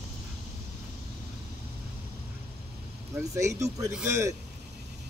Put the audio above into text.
Like I say, he do pretty good.